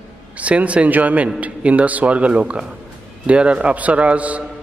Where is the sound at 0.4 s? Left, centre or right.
Right.